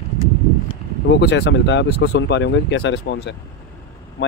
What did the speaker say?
तो वो कुछ ऐसा मिलता है। आप इसको सुन पा रहे होंगे कि कैसा रिस्पॉन्स है।